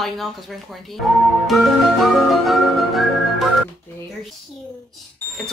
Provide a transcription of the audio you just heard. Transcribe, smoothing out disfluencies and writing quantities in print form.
You know, because we're in quarantine. They're huge. It's